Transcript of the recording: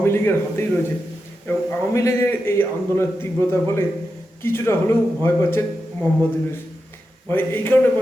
লীগের হাতেই রয়েছে এবং আওয়ামী লীগের এই আন্দোলনের তীব্রতার ফলে কিছুটা হলেও ভয় পাচ্ছেন মোহাম্মদ ইউনূস। ভয় এই কারণে।